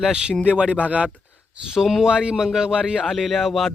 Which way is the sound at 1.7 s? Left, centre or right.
Centre.